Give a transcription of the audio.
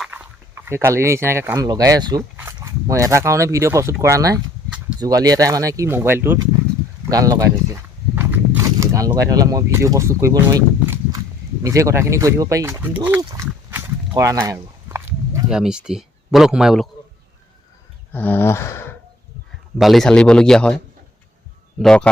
সেই কালিৰ নিচিনাকৈ কাম লগাই আছোঁ। মই এটা কাৰণে ভিডিঅ' প্ৰস্তুত কৰা নাই, যোগালী এটাই মানে কি মোবাইলটোত গান লগাই থৈছে। গান লগাই থ'লে মই ভিডিঅ' প্ৰস্তুত কৰিব নোৱাৰিম। নিজে কথাখিনি কৈ দিব পাৰি, কিন্তু কৰা নাই আৰু। এয়া মিস্ত্ৰী, ব'লক সোমাই ব'লক। বালি চালিবলগীয়া হয় দৰকাৰ।